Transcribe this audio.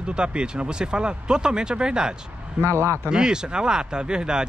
Do tapete, não. Você fala totalmente a verdade. Na lata, né? Isso, na lata, a verdade.